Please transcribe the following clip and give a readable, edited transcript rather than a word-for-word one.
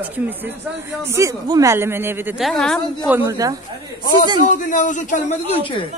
Kimisiniz? Siz bu müəllimin evidir də, hə? Qoymur da. Sizin o gündən özün kəlmə dedin ki.